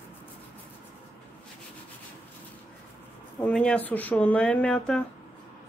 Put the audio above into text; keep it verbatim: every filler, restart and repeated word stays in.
У меня сушеная мята.